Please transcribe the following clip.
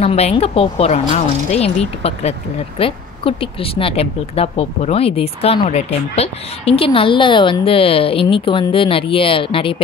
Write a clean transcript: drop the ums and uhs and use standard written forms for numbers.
நம்ம எங்கே போக போகிறோன்னா வந்து என் வீட்டு பக்கத்தில் இருக்கிற குட்டி கிருஷ்ணா டெம்பிளுக்கு தான் போக போகிறோம். இது இஸ்கானோட டெம்பிள். இங்கே நல்ல வந்து இன்றைக்கி வந்து நிறைய நிறைய பேர்.